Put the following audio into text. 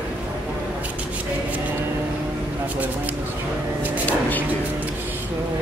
And I play land this turn.